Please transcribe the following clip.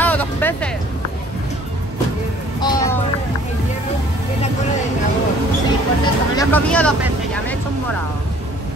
Dos veces. Oh. El hierro es la cola del dragón. Sí, pues eso, me lo he comido dos veces, ya me he hecho un morado.